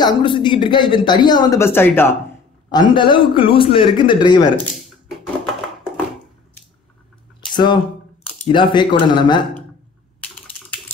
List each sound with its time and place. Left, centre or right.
0.0 s speech: centre
2.7 s speech: centre
7.5 s speech: centre
10.2 s typing: centre